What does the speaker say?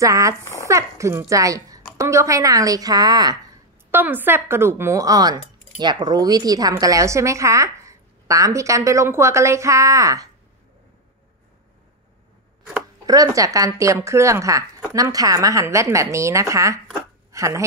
จ๊าดแซ่บถึงใจ ต้องยกให้นางเลยค่ะ ต้มแซ่บกระดูกหมูอ่อน อยากรู้วิธีทำกันแล้วใช่ไหมคะ ตามพี่กันไปลงครัวกันเลยค่ะ เริ่มจากการเตรียมเครื่องค่ะนำข่ามาหั่นแว่นแบบนี้นะคะ หั่นให้